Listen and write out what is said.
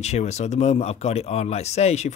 Here. So at the moment I've got it on, like, say,